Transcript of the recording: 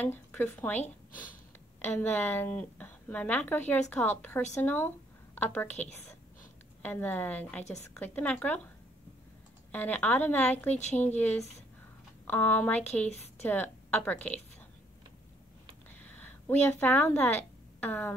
Proofpoint, and then my macro here is called personal uppercase. And then I just click the macro, and it automatically changes all my case to uppercase. We have found that